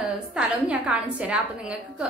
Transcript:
സ്ഥലവും ഞാൻ കാണിച്ചു തരാം. അപ്പൊ നിങ്ങൾക്ക്